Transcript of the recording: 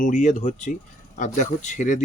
মুড়িয়ে ধরছি, আর দেখো ছেড়ে।